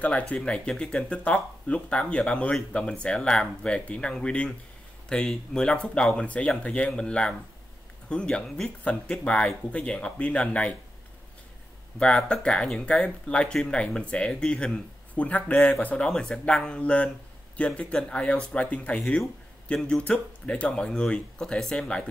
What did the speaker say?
Cái livestream này trên cái kênh TikTok lúc 8 giờ 30 và mình sẽ làm về kỹ năng reading. Thì 15 phút đầu mình sẽ dành thời gian mình làm hướng dẫn viết phần kết bài của cái dạng opinion này. Và tất cả những cái livestream này mình sẽ ghi hình Full HD và sau đó mình sẽ đăng lên trên cái kênh IELTS Writing Thầy Hiếu trên YouTube để cho mọi người có thể xem lại.